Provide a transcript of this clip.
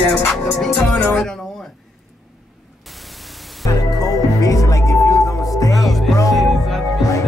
The beat right on the one. Got a cold bitch, like if you was on stage, bro. Like.